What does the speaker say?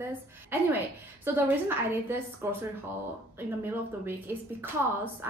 Anyway, so the reason I did this grocery haul in the middle of the week is because